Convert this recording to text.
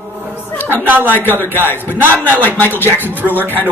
I'm not like other guys, but not in that like Michael Jackson Thriller kind of